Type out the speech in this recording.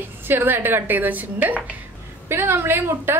ചെറുതായിട്ട് കട്ട് ചെയ്ത് വെച്ചിട്ടുണ്ട്. പിന്നെ നമ്മൾ ഈ മുട്ട